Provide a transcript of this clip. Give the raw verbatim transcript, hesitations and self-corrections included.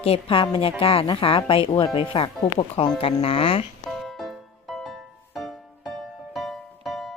เก็บภาพบรรยากาศนะคะ ไปอวดไปฝากผู้ปกครองกันนะ